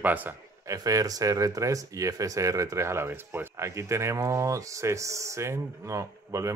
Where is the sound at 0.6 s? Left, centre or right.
Right.